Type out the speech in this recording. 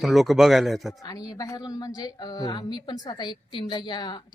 लोक बघायला येतात. आणि बाहेरून म्हणजे आम्ही पण स्वतः एक टीमला या.